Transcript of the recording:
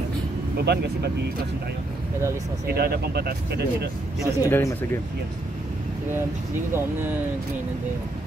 Beban gak sih bagi Coach Shin Tae-yong? Medali Tidak ada pembatas, tidak. Medali Mas Games. Yes. 지금 리그가 없는 중에 있는데.